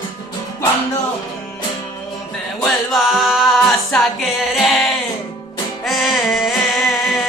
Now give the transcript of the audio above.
Cuando te vuelvas a querer.